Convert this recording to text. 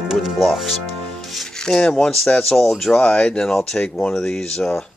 Wooden blocks. And once that's all dried, then I'll take one of these